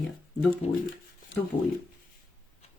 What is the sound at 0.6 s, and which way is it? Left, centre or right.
Speech, left.